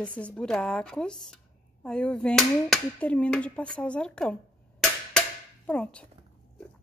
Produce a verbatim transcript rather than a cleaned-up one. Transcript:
Esses buracos, aí eu venho e termino de passar o zarcão. Pronto.